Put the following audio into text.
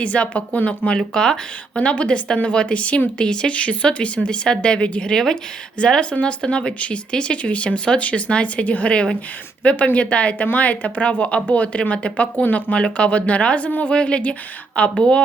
За пакунок малюка вона буде становити 7689 гривень. Зараз вона становить 6816 гривень. Ви пам'ятаєте, маєте право або отримати пакунок малюка в одноразовому вигляді, або